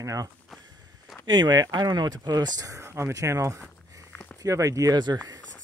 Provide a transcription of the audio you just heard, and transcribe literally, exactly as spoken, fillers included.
Now. Anyway, I don't know what to post on the channel. If you have ideas or